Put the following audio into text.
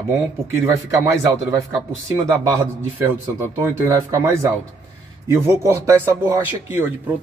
Bom? Porque ele vai ficar mais alto, ele vai ficar por cima da barra de ferro de Santo Antônio, então ele vai ficar mais alto. E eu vou cortar essa borracha aqui, ó, de